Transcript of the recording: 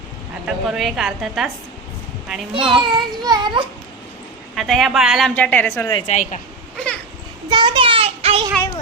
आता करू एक अर्धा तास आणि मग आता ह्या बाळाला आमच्या टेरेसवर जायचं आहे का? जाऊ दे, आई हाय.